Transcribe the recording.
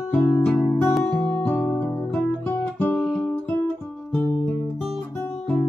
(no speech)